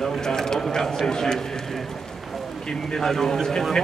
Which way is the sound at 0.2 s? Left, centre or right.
Centre.